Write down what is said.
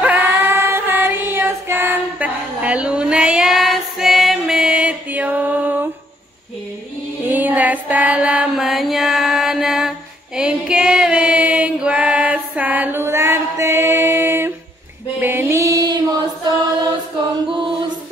Pajarillos cantan, la luna ya se metió. Qué linda está la mañana en que vengo a saludarte. Venimos todos con gusto.